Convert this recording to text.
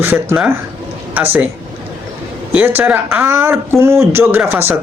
ফিতনা আছে। এছাড়া আর কোনো ঝগড়া ফাসাদ।